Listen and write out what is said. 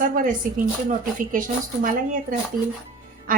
सर्व रेसिपींचे नोटिफिकेशन्स तुम्हाला येत राहतील.